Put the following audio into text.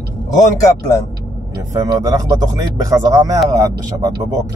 רון קפלן. יפה מאוד, אנחנו בתוכנית בחזרה מערד בשבת בבוקר.